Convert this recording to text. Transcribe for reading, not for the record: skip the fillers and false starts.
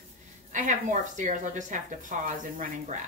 I have more upstairs. I'll just have to pause and run and grab.